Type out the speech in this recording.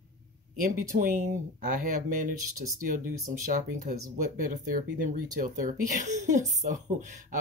In between, I have managed to still do some shopping because what better therapy than retail therapy? So I